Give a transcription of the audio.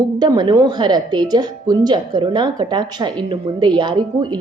ಮುಗ್ಧ ಮನೋಹರ ತೇಜಃ ಪುಂಜ ಕರುಣಾ ಕಟಾಕ್ಷ ಇನ್ನು ಮುಂದೆ ಯಾರಿಗೂ.